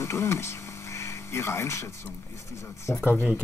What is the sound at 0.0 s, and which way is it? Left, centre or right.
Speech, left.